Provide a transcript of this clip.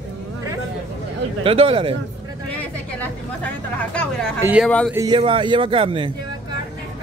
$3. Fíjese que lastimosamente los acabo de dejar. ¿Y lleva carne? Lleva carne.